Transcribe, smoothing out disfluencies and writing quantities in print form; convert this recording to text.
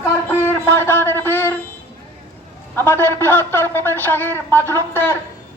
বীর ময়দানের বীর, আমাদের বৃহত্তর মোমেন শাহীর মাজলুমদের।